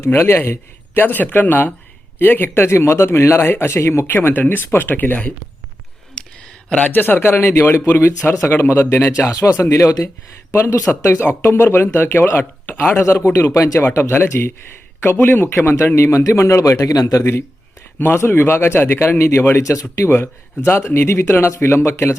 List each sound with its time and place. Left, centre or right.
0.0 s a man's voice: left
6.7 s a man's voice: left
8.4 s a man's voice: left
9.3 s a man's voice: left
16.0 s a man's voice: left
18.2 s a man's voice: left
19.2 s a man's voice: left
19.5 s speech: left
20.1 s a man's voice: left